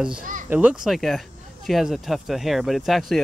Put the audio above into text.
It looks like she has a tuft of hair, but it's actually